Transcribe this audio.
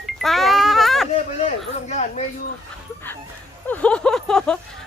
ป๊าด ไปเลยไปเลยบ่ต้องย่านแม่อยู่ โอ้โห